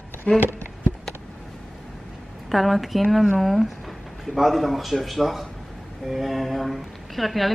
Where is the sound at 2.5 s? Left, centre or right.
Centre.